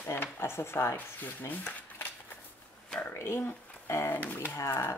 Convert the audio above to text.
And SSI, excuse me. Alrighty. And we have